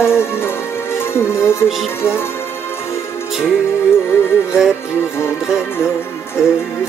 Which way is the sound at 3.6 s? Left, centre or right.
Left.